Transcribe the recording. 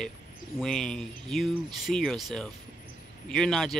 When you see yourself, you're not just